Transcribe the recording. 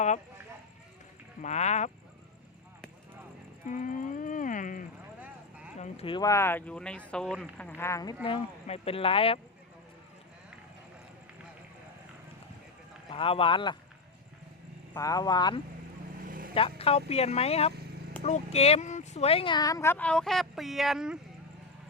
ครับ มาครับ ยังถือว่าอยู่ในโซนห่างๆนิดนึง ไม่เป็นไรครับ ปลาหวานล่ะ ปลาหวาน จะเข้าเปลี่ยนไหมครับ ลูกเกมสวยงามครับ เอาแค่เปลี่ยน